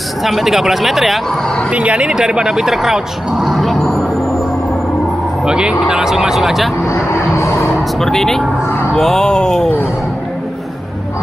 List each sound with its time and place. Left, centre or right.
0.2 s speech: centre
1.7 s speech: centre
5.4 s speech: centre
6.8 s a sound: left
8.0 s speech: centre